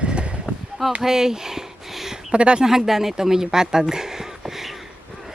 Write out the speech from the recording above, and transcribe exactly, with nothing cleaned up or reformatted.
Okay. Pagkatapos ng hagdan ito, medyo patag.